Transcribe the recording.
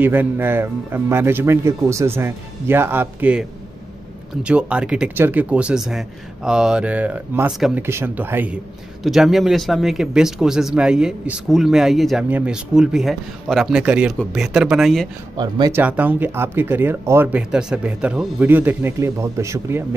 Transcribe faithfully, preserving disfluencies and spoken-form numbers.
Even management के courses हैं या आपके जो आर्किटेक्चर के कोर्सेज़ हैं और मास कम्युनिकेशन तो है ही। तो जामिया मिल्लिया इस्लामिया के बेस्ट कोर्सेज़ में आइए, स्कूल में आइए, जामिया में स्कूल भी है, और अपने करियर को बेहतर बनाइए। और मैं चाहता हूं कि आपके करियर और बेहतर से बेहतर हो। वीडियो देखने के लिए बहुत बहुत शुक्रिया।